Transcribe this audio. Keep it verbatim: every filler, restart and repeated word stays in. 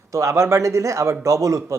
তো আবার বানিয়ে দিলে আবার ডবল উৎপাদন।